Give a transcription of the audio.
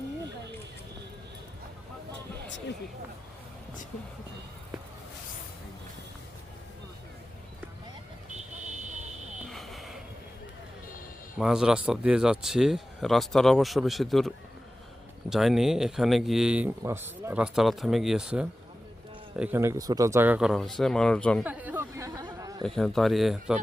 মাঝ রাস্তা দিয়ে যাচ্ছি। রাস্তাটা অবশ্য বেশি দূর যায়নি, এখানে গিয়েই রাস্তাটা থেমে গিয়েছে। এখানে কিছুটা জায়গা করা হয়েছে, মানুষজন এখানে দাঁড়িয়ে তাদের।